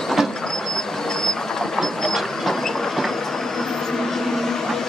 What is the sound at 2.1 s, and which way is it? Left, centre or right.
Train, centre.